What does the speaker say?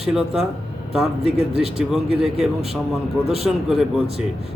তার দিকে দৃষ্টিভঙ্গি রেখে এবং সম্মান প্রদর্শন করে বলছি।